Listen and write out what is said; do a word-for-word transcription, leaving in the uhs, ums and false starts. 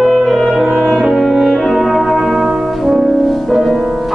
(no speech)